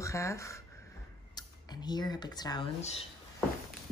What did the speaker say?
Gaaf. En hier heb ik trouwens